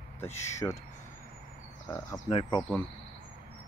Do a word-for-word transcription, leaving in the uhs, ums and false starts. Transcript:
They should uh, have no problem.